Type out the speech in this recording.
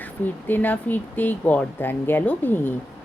ফিরতে না ফিরতেই গর্দান গেল ভেঙে।